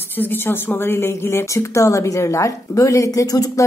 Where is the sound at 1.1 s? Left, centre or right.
Left.